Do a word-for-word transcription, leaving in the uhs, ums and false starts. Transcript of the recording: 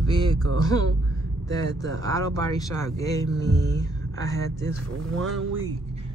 Vehicle that the auto body shop gave me. I had this for one week.